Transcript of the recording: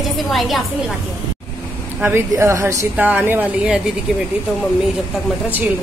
जैसे वो आएंगे आपसे मिलवाती हूँ। अभी हर्षिता आने वाली है, दीदी की बेटी, तो मम्मी जब तक मटर छील।